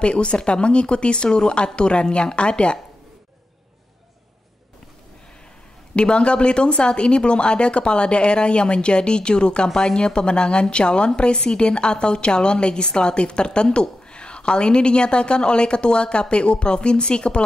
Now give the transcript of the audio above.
KPU serta mengikuti seluruh aturan yang ada. Di Bangka Belitung saat ini belum ada kepala daerah yang menjadi juru kampanye pemenangan calon presiden atau calon legislatif tertentu. Hal ini dinyatakan oleh Ketua KPU Provinsi Kepulauan.